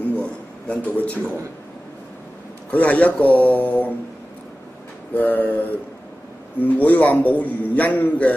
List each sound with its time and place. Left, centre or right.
0.0 s a sound: centre
2.7 s a man's voice: left
5.1 s a man's voice: left